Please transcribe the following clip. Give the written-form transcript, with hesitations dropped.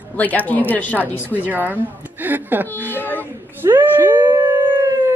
Like after you get a shot, do you squeeze your arm?